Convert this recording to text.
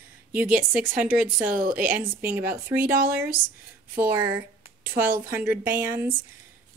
You get 600, so it ends up being about $3 for 1,200 bands.